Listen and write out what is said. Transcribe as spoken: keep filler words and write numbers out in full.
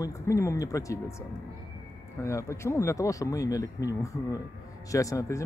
Как минимум не противиться. Почему? Для того, чтобы мы имели как минимум счастье на этой земле.